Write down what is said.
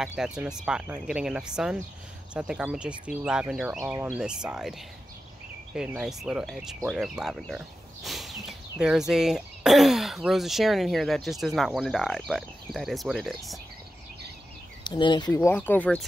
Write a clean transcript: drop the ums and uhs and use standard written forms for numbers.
That's in a spot not getting enough sun. So I think I'm gonna just do lavender all on this side. A nice little edge border of lavender. There's a Rose of Sharon in here that just does not want to die, but that is what it is. And then if we walk over to